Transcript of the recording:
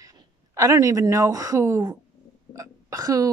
I don't even know who.